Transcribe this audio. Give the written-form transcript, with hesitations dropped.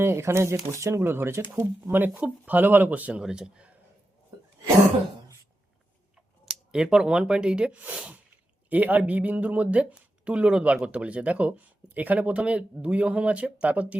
এখানে যে কোশ্চেনগুলো ধরেছে খুব মানে খুব ভালো ভালো কোশ্চেন ধরেছে। এরপর 1.8-এ এ আর বি বিন্দুর মধ্যে তুল্যরোধ বার করতে বলেছে। দেখো এখানে প্রথমে 2 ওহম আছে, তারপর 3।